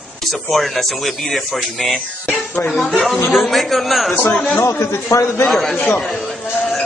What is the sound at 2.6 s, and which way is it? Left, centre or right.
Speech, left.